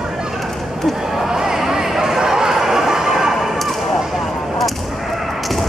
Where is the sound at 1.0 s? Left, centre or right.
Centre.